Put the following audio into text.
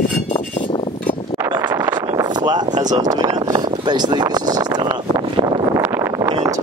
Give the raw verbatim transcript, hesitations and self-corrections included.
Battery just went flat as I was doing that. But basically, this is just done up. Hand.